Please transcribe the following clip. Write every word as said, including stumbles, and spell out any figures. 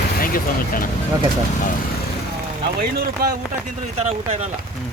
Thank you so much ಅಣ್ಣ. Okay sir. ನಾವು ಐನೂರು ರೂಪಾಯಿ ಊಟ ತಿಂದ್ರು ಈ ಥರ ಊಟ ಇರಲ್ಲ.